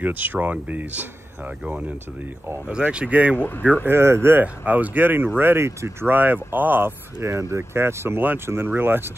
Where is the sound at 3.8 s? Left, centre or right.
Centre.